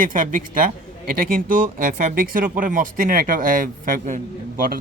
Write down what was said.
ফ্যাব্রিক্সটা এটা কিন্তু ফ্যাব্রিক্সের উপরে মসলিনের একটা বর্ডার।